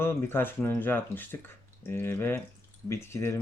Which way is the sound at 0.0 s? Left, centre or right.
Left.